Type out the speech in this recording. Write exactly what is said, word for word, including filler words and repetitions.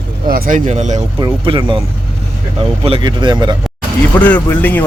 ആ, സൈൻ ചെയ്യണം അല്ലേ? ഉപ്പ് ഉപ്പിലിടണമെന്ന്. ആ, ഉപ്പിലൊക്കെ ഇട്ടിട്ട് ഞാൻ വരാം. ഇവിടെ ഒരു ബിൽഡിങ്.